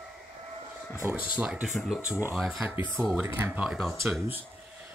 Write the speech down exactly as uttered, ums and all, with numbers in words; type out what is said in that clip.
I thought it's a slightly different look to what I've had before with the Can Party Bar twos.